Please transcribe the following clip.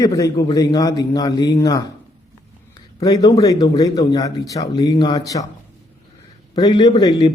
ပရိတ်ကိုပရိတ်5သည်5 4 5ပရိတ်3ပရိတ်3ပရိတ်3ညာသည်6 4 5 6ပရိတ်4ပရိတ်4။